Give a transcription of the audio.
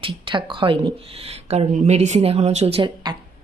ঠিকঠাক হয়নি, কারণ মেডিসিন এখনও চলছে। আর